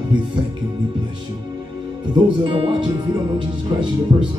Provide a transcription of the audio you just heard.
We thank you. We bless you. For those that are watching, if you don't know Jesus Christ as your personal